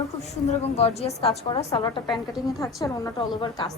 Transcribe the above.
খুব সুন্দর এবং গর্জিয়াস কাজ করা, সালোয়ারটা প্যান্ট কাটিং এ থাকছে আর ওড়নাটা অল ওভার কাজ।